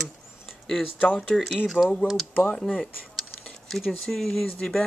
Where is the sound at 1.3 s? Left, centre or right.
Centre.